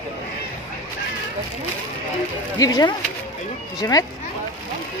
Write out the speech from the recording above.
دي بيجامه؟ بيجامات.